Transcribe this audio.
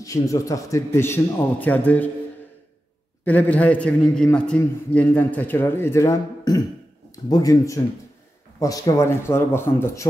İkinci otaqdır, 5-in 6-yadır. Belə bir həyət evinin qiymətini yenidən təkrar edirəm. Bugün üçün başqa variantlara baxanda çox.